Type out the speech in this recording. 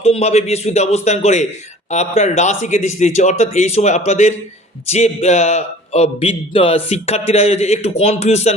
সপ্তমভাবে বৃহস্পতি অবস্থান করে আপনার রাশিকে দৃষ্টি দিচ্ছে, অর্থাৎ এই সময় আপনাদের যে শিক্ষার্থীরা রয়েছে একটু কনফিউশন।